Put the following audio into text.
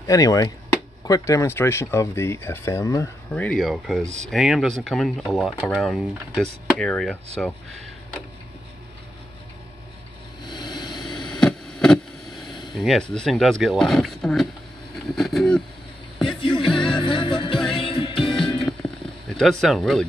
Anyway, quick demonstration of the FM radio, because AM doesn't come in a lot around this area, so. And yes, this thing does get loud. If you have half a brain. It does sound really